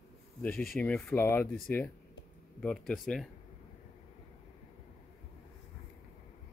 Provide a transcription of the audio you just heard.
দেশি শিমে ফ্লাওয়ার দিছে, ধরতেছে।